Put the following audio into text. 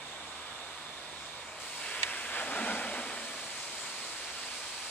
(no speech)